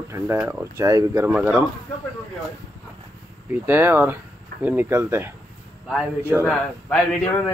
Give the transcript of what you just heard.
ठंडा है और चाय भी गर्मा गर्म पीते हैं और फिर निकलते हैं। भाई वीडियो में।